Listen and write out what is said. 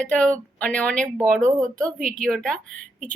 তো মানে অনেক বড় হতো ভিডিওটা। কিছু।